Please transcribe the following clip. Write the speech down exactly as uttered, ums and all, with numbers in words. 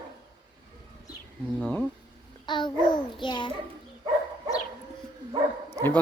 No. A gówie. Chyba.